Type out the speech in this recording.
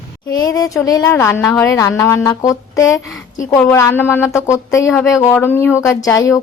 খেয়ে দিয়ে চলে এলাম রান্নাঘরে রান্না বান্না করতে। কি করবো, রান্না বান্না তো করতেই হবে, গরমই হোক আর যাই হোক।